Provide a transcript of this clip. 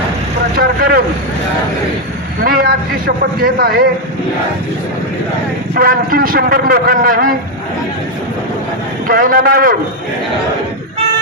प्रचार करेन. मी आज जी शपथ घेत आहे ती आणखीन 100 लोकांनाही घ्यायला लावेल.